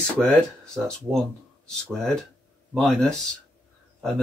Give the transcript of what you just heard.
Squared, so that's 1 squared, minus, and